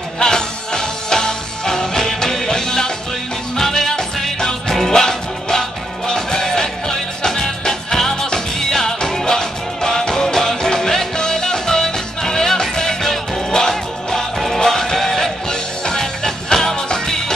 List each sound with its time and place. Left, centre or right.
0.2 s music: left